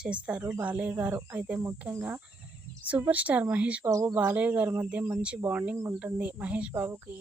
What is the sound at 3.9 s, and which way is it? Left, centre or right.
Speech, right.